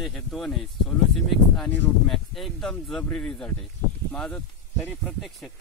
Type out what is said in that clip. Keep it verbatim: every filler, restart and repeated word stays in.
हे दोन आहे, सोलुसिमिक्स आणि रूटमॅक्स, एकदम जबरी रिझल्ट आहे माझं. तरी प्रत्येक शेतकरी.